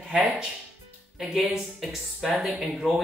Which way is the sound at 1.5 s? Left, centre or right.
Centre.